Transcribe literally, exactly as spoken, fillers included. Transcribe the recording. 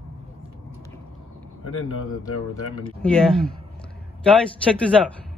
I didn't know that there were that many. Yeah. Mm. Guys, check this out.